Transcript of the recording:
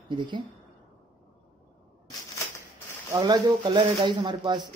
ये देखिए अगला जो कलर है गाइस हमारे पास।